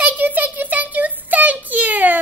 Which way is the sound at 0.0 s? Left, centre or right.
Right.